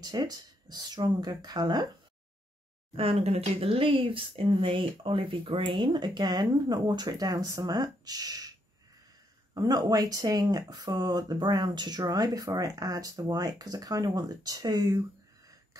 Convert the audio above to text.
A stronger colour. And I'm going to do the leaves in the olivey green again, not water it down so much. I'm not waiting for the brown to dry before I add the white because I kind of want the two